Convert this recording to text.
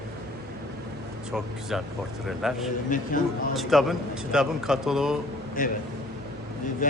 Çok güzel portreler. Mekan Bu kitabın kataloğu. Evet. Ve